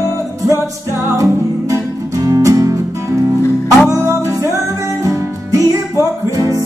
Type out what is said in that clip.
Trudge down. I will observing the hypocrites.